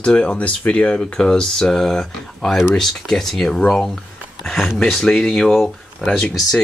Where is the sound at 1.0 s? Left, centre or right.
Centre.